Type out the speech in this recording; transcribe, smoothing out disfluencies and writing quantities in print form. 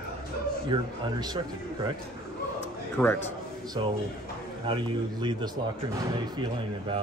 You're unrestricted, correct? Correct. So how do you leave this locker room today feeling about